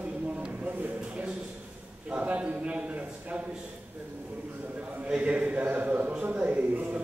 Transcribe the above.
Μόνο για σχέσεις και μετά την άλλη μέρα της κάλπης δεν μπορούμε να βλέπουμε. Έχει έρθει κανένα τώρα πρόσφατα ή;